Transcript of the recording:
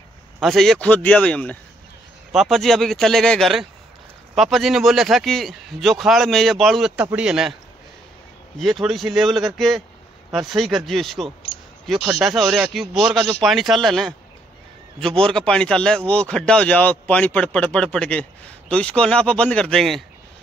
अच्छा ये खोद दिया भाई हमने। पापा जी अभी चले गए घर। पापा जी ने बोला था कि जो खाल में ये बालू रत्ता पड़ी है ना, ये थोड़ी सी लेवल करके और सही कर दियो इसको, कि खड्डा सा हो रहा है, कि बोर का जो पानी चल रहा है ना, जो बोर का पानी चल रहा है वो खड्डा हो जाओ पानी पड़ पड़ पड़ पड़ के, तो इसको ना आप बंद कर देंगे।